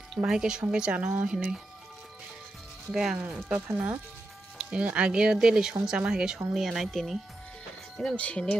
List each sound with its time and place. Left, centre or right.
0.2 s speech: centre
2.9 s speech: centre
3.4 s speech: centre
8.2 s speech: centre